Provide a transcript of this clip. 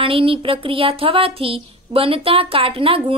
પાણીની પ્રક્રિયા થવાથી બનતા કાટના ગુણ.